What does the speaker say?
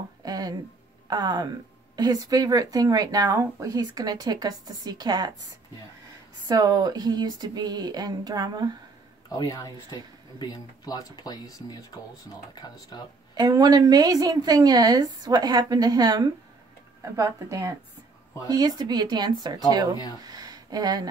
And his favorite thing right now, he's going to take us to see Cats. Yeah. So he used to be in drama. Oh yeah, I used to be in lots of plays and musicals and all that kind of stuff. And one amazing thing is what happened to him about the dance. What? He used to be a dancer too. Oh, yeah. And